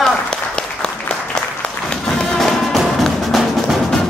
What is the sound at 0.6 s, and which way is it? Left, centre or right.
Applause, centre.